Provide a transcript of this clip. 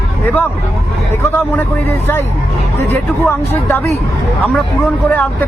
এবং একথাও মনে করিয়ে দিতে চাই যে যেটুকু আংশিক দাবি আমরা পূরণ করে আনতে।